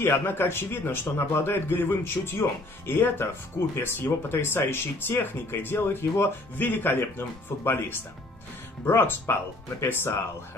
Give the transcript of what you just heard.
Однако очевидно, что он обладает голевым чутьем, и это, вкупе с его потрясающей техникой, делает его великолепным футболистом. Бродспал написал: